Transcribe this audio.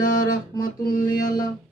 রাহমাতুল্লিল।